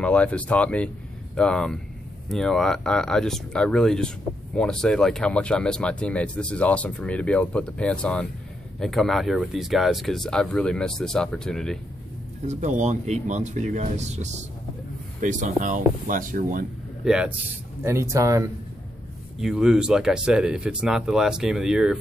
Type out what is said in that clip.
My life has taught me. You know, I really just want to say like how much I miss my teammates. This is awesome for me to be able to put the pants on and come out here with these guys because I've really missed this opportunity. Has it been a long 8 months for you guys, just based on how last year went? Yeah, it's anytime you lose, like I said, if it's not the last game of the year, if